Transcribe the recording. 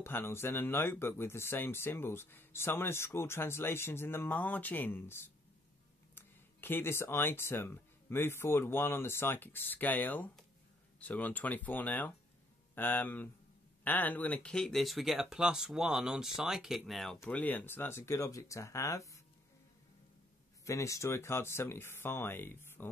Panels, then a notebook with the same symbols. Someone has scrawled translations in the margins. Keep this item. Move forward 1 on the psychic scale. So we're on 24 now. And we're going to keep this. We get a +1 on psychic now. Brilliant. So that's a good object to have. Finish story card 75.